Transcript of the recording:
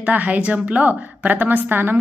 High జంప్లో ప్రథమ స్థానం.